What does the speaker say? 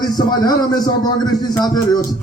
સમાજ હર હંમેશા કોંગ્રેસની સાથે રહ્યો છે.